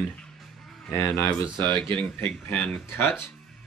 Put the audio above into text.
And I was getting pig pen cut.